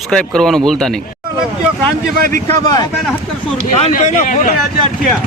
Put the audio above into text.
Subscribe કરવાનું ભૂલતા નહીં. લખજો કાનજીભાઈ ભીખાભાઈ. કાનભાઈનો ફોટો. 2000 થયા.